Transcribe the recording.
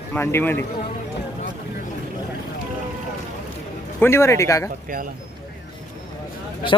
मांडीमध्ये. कोणती व्हरायटी काका?